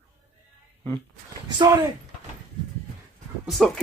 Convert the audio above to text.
Sonic! What's up?